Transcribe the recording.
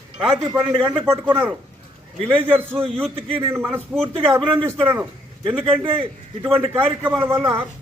రాత్రి 12 గంటలకు పట్టుకున్నారు. విలేజర్స్ యూత్కి నేను మనస్ఫూర్తిగా అభినందిస్తున్నాను. ఎందుకంటే ఇటువంటి కార్యక్రమాల వల్ల.